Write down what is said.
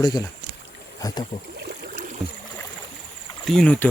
पुढे गेला. आता तीन होते.